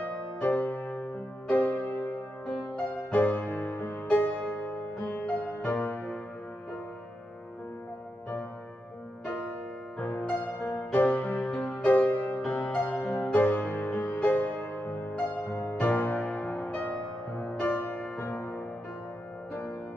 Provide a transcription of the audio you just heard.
(no speech)